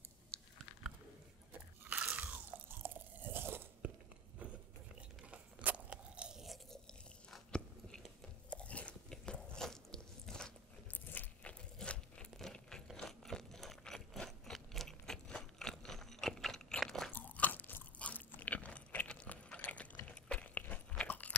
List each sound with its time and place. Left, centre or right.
1.5 s crunch: right
2.0 s biting: right
2.7 s crunch: right
5.3 s biting: right
6.4 s crunch: centre
6.9 s chewing: centre
10.9 s crunch: left
11.8 s crunch: centre
12.4 s a sound: centre
16.8 s crunch: centre
17.1 s crunch: left
20.1 s a sound: centre
21.1 s chewing: left